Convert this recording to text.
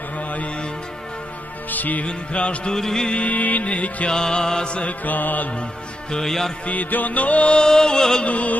Cai. Și în grajduri nechează calul, că i-ar fi de o nouă lume.